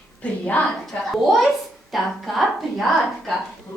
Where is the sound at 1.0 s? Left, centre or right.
Centre.